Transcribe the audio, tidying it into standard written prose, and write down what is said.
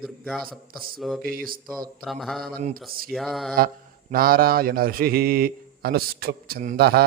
దుర్గా సప్తశ్లోకీ స్తోత్ర మహామంత్రస్య నారాయణ ఋషిః అనుష్ఠుప్ ఛందః.